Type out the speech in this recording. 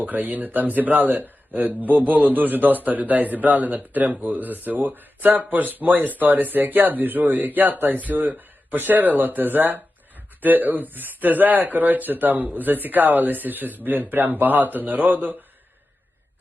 України. Там зібрали, бо було дуже доста людей, зібрали на підтримку ЗСУ. Це мої сторіси, як я двіжую, як я танцюю, поширило ТЗ. З ТЗ, коротше, там зацікавилися щось, блін, прям багато народу.